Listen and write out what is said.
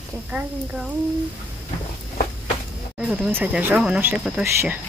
Cái cá con gấu. Bây giờ tôi mình xài chả rau nó sẽ bắt đầu xẻ.